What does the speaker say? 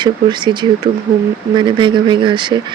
পড়ছি, যেহেতু ঘুম মানে ভেঙে ভেঙে আসে।